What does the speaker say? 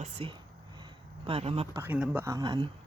Kasi para mapakinabangan.